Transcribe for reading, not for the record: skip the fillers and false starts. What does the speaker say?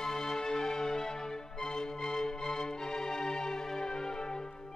(no speech)